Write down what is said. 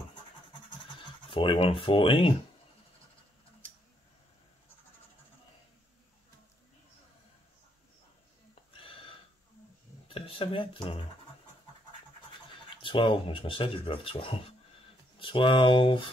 41 and 14. Did I say we had 12? I was going to say we have 12. 12.